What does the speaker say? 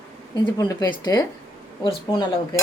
இஞ்சி பூண்டு பேஸ்ட்டு ஒரு ஸ்பூன் அளவுக்கு.